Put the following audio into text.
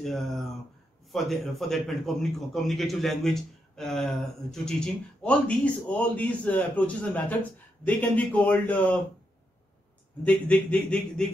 For that matter, communicative language to teaching. All these approaches and methods, they can be called they